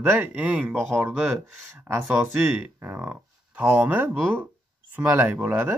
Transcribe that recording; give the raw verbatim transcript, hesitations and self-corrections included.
Eng bahorda asosiy taomi bu sumalak bo'ladi.